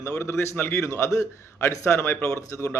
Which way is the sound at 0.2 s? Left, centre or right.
Left.